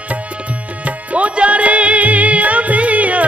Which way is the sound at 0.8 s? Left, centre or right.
Right.